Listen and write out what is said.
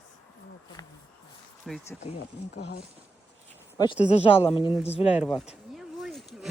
Дивіться, яка яблунька гарна. Бачите, зажала мені, не дозволяє рвати.